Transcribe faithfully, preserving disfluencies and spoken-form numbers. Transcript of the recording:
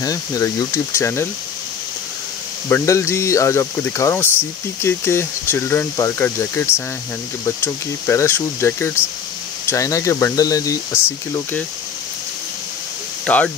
हैं मेरा YouTube channel bundle जी। आज आपको दिखा रहा हूँ सी पी के के चिल्ड्रन पार्का जैकेट्स हैं, यानी कि बच्चों की पैराशूट जैकेट्स। चाइना के बंडल हैं जी, अस्सी किलो के। टाट।